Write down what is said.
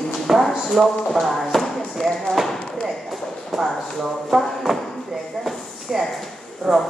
Pas, lock, pas i esquerra, dreta. Pas, lock, pas i dreta, esquerra. Rock.